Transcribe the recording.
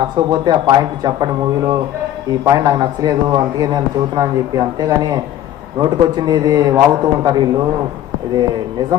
నచ్చకపోతే ఆ పాయింట్ చెప్పండి, మూవీలో ఈ పాయింట్ నాకు నచ్చలేదు అందుకే నేను చెబుతున్నానని చెప్పి. అంతేగాని నోటికి వచ్చింది ఇది వాగుతూ ఉంటారు వీళ్ళు. ఇది నిజం.